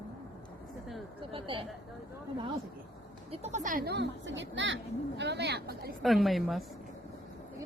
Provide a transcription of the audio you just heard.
Sa pate. Dito ka sa ano? Sa gitna. Ah, mamaya, pag alis Parang may mask.